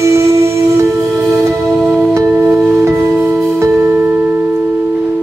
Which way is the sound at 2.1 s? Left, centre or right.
Right.